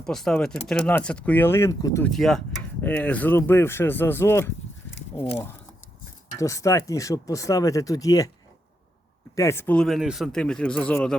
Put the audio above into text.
Поставити 13-ку ялинку. Тут я зробив ще зазор. О, достатній, щоб поставити. Тут є 5,5 см зазору.